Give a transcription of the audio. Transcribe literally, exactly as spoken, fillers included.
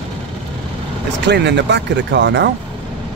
It's cleaning the back of the car now.